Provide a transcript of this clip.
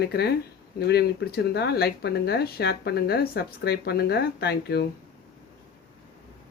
நினைக்கிறேன். இந்த வீடியோ உங்களுக்கு பிடிச்சிருந்தா லைக் பண்ணுங்கள், ஷேர் பண்ணுங்கள், சப்ஸ்கிரைப் பண்ணுங்கள். Thank you.